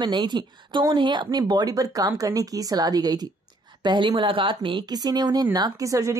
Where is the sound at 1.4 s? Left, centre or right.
Right.